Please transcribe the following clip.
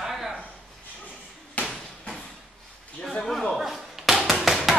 10 segundos.